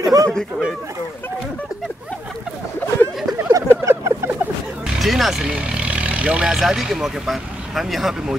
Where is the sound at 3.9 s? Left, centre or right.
Right.